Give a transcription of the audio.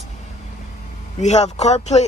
We have CarPlay